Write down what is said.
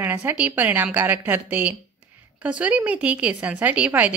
करण्यासाठी परिणामकारक ठरते. कसुरी मेथी केसांसाठी फायदेशीर.